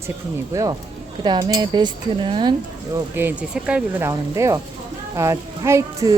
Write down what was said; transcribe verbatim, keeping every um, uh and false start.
제품이고요. 그 다음에 베스트는 요게 이제 색깔별로 나오는데요. 아, 화이트.